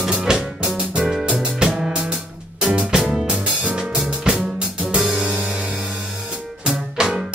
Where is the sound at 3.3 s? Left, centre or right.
Right.